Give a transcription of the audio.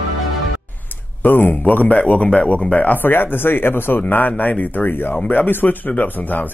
Boom. Welcome back, welcome back, welcome back. I forgot to say episode 993, y'all. I'll be switching it up sometimes.